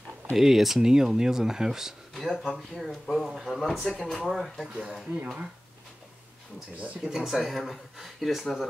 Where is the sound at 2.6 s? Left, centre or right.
Centre.